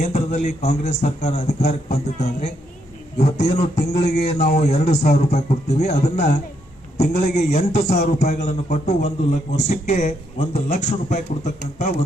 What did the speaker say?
ಕೇಂದ್ರದಲ್ಲಿ ಕಾಂಗ್ರೆಸ್ ಸರ್ಕಾರ ಅಧಿಕಾರಕ್ಕೆ ಬಂದಿದ್ದಾದ್ರೆ ಇವತ್ತೇನು ತಿಂಗಳಿಗೆ ನಾವು 2,000 ರೂಪಾಯಿ ಕೊಡ್ತೀವಿ, ಅದನ್ನ ತಿಂಗಳಿಗೆ 8,000 ರೂಪಾಯಿಗಳನ್ನು ಕೊಟ್ಟು ಒಂದು ವರ್ಷಕ್ಕೆ 1 ಲಕ್ಷ ರೂಪಾಯಿ ಕೊಡ್ತಕ್ಕಂಥ.